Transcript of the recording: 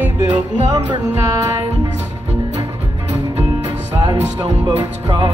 Built number nines, sliding stone boats across.